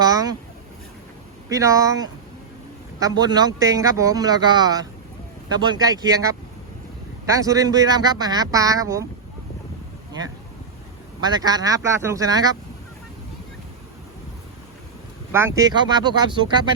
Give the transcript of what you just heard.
ของ พี่น้อง ตำบลหนองเต็งครับผมแล้วก็ ตำบลใกล้เคียงครับ ทั้งสุรินทร์บุรีรัมย์ครับมาหาปลาครับผม เนี่ย บรรยากาศหาปลาสนุกสนานครับ บางทีเขามาเพื่อความสุขครับไม่